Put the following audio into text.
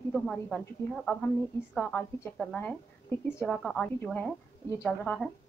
तो हमारी बन चुकी है। अब हमने इसका आईपी चेक करना है कि किस जगह का आईपी जो है ये चल रहा है।